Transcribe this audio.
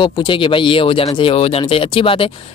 पूछे कि भाई ये हो जाना चाहिए, वो हो जाना चाहिए, अच्छी बात है।